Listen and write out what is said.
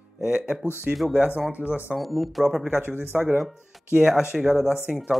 É possível graças a uma atualização no próprio aplicativo do Instagram, que é a chegada da central.